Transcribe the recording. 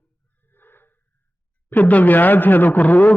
పెద్ద వ్యాధి, అదొక రోగం.